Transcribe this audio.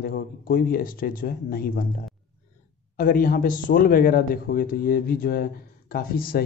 देखो कोई भी स्ट्रेच जो है नहीं बन रहा है। अगर यहाँ पे सोल वगैरह देखोगे तो ये भी जो है काफ़ी सही।